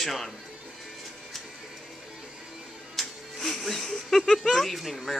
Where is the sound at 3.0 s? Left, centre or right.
Centre.